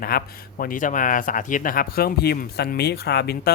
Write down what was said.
นะครับ วันนี้จะมาสาธิตนะครับ เครื่องพิมพ์ Sunmi Cloud Printer.